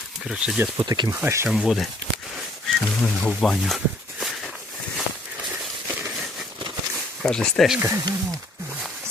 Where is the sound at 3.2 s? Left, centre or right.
Centre.